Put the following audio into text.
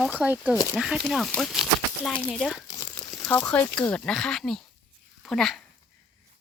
เขาเคยเกิดนะคะ พี่น้องโอ๊ย ไล่เนี่ยเด้อ เขาเคยเกิดนะคะ นี่ พูนะ